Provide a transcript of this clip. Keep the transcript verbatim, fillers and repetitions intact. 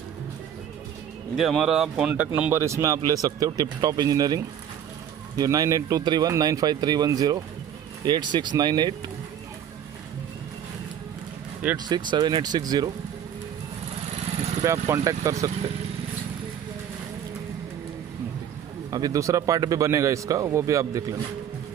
ये हमारा आप कॉन्टैक्ट नंबर इसमें आप ले सकते हो, tip top engineering, ये nine eight two three one nine five three one zero eight six nine eight eight six seven eight six zero, इस पर आप कांटेक्ट कर सकते हैं। अभी दूसरा पार्ट भी बनेगा इसका, वो भी आप देख लेना।